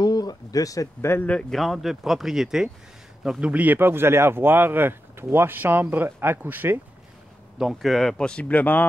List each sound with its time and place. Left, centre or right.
0.0 s a sound: left
1.5 s speech: centre; by 6.8 s right
7.5 s speech: centre; by 8.8 s left